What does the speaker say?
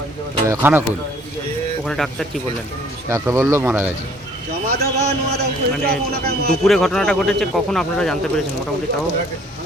খানাকুল। ওখানে ডাক্তার কি বললেন? ডাক্তার বললো মারা গেছে। মানে দুপুরে ঘটনাটা ঘটেছে, কখন আপনারা জানতে পেরেছেন মোটামুটি তাও?